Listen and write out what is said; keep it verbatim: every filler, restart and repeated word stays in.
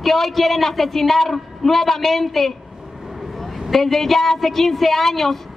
Que hoy quieren asesinar nuevamente desde ya hace quince años.